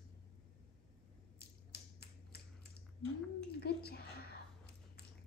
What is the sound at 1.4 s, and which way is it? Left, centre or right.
Finger snapping, left.